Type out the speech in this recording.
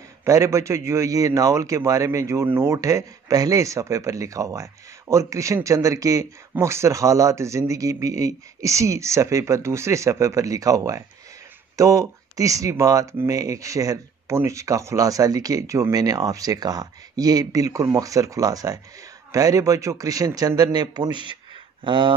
प्यारे बच्चों, जो ये नावल के बारे में जो नोट है पहले ही सफ़े पर लिखा हुआ है और कृष्ण चंद्र के मुख्तसर हालात ज़िंदगी भी इसी सफ़े पर, दूसरे सफ़े पर लिखा हुआ है। तो तीसरी बात, मैं एक शहर पुंछ का ख़ुलासा लिखे जो मैंने आपसे कहा, ये बिल्कुल मुख्तसर खुलासा है। प्यारे बच्चों, कृष्ण चंद्र ने पुंछ।